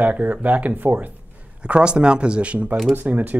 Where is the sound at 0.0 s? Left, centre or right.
Right.